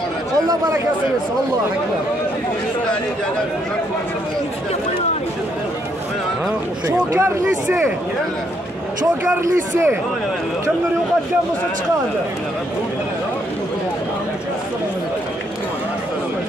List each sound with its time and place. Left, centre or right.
7.1 s speech: right
9.3 s speech: right